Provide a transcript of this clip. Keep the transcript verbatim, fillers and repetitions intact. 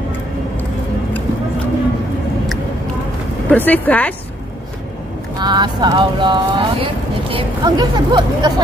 Bersih guys. Masya Allah. Nitip. Oh enggak, Bu.